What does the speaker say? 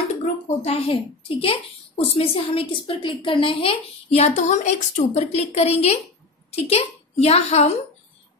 group होता है, ठीक है, उसमें से हमें किस पर क्लिक करना है, या तो हम X2 पर क्लिक करेंगे, ठीक है, या हम